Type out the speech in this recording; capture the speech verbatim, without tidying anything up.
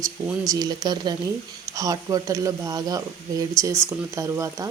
Spoon జీలకర్రని hot వాటర్లో బాగా వేడి చేసుకున్న తర్వాత.